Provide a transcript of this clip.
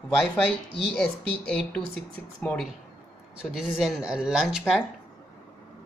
Wi-Fi ESP8266 module. So this is an launchpad.